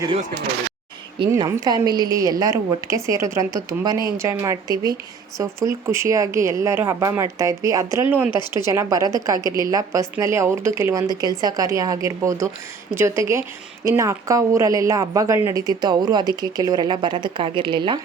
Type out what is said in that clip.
ಇನ್ನು ನಮ್ಮ ಫ್ಯಾಮಿಲಿಲಿ ಎಲ್ಲರೂ ಒಟ್ಟಿಗೆ ಸೇರಿದ್ರಂತೂ ತುಂಬಾ ಎಂಜಾಯ್ ಮಾಡ್ತೀವಿ. ಸೊ ಫುಲ್ ಖುಷಿಯಾಗಿ ಎಲ್ಲರೂ ಹಬ್ಬ ಮಾಡ್ತಾಯಿದ್ವಿ. ಅದರಲ್ಲೂ ಒಂದಷ್ಟು ಜನ ಬರೋದಕ್ಕಾಗಿರಲಿಲ್ಲ, ಪರ್ಸ್ನಲಿ ಅವ್ರದ್ದು ಕೆಲವೊಂದು ಕೆಲಸ ಕಾರ್ಯ ಆಗಿರ್ಬೋದು. ಜೊತೆಗೆ ಇನ್ನು ಅಕ್ಕ ಊರಲ್ಲೆಲ್ಲ ಹಬ್ಬಗಳು ನಡೀತಿತ್ತು, ಅವರು ಅದಕ್ಕೆ ಕೆಲವರೆಲ್ಲ ಬರೋದಕ್ಕಾಗಿರಲಿಲ್ಲ.